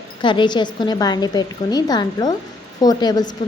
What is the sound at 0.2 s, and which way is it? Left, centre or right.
A woman's voice, centre.